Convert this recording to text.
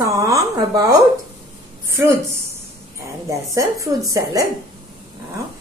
Song about fruits, and that's a fruit salad. Now,